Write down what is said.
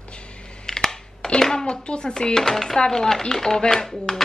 Imamo, tu sam si stavila i ove u